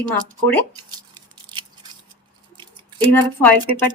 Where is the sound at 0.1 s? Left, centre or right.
Centre.